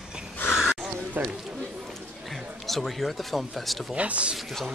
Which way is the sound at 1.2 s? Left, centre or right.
Right.